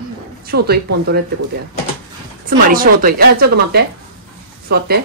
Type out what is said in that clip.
ショート一本取れってことや。つまりショート、あ、ちょっと待って。座って。